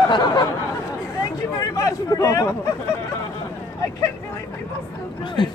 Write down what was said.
Thank you very much for them. I can't believe people still do it.